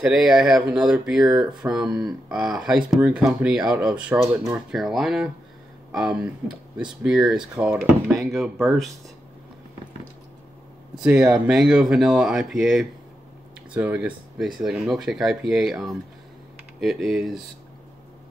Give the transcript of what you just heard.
Today I have another beer from Heist Brewing Company out of Charlotte, North Carolina. This beer is called Mango Burst. It's a mango vanilla IPA. So I guess basically like a milkshake IPA. It is